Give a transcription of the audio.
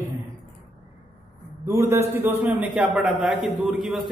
दूरदृष्टि दोष में हमने क्या पढ़ा था कि दूर की वस्तु।